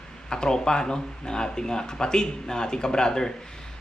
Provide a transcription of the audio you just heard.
Katropa, no, ng ating kapatid, ng ating kabrother.